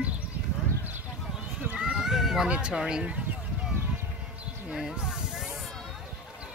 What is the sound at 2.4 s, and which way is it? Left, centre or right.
Speech, centre.